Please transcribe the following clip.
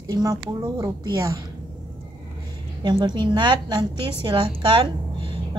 Rupiah. Yang berminat nanti silahkan.